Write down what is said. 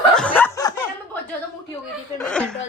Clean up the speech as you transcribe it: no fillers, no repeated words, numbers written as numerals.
मैं बहुत ज्यादा मोटी हो गई थी, फिर मैं।